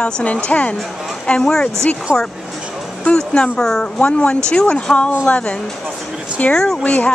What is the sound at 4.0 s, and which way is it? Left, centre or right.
Speech, left.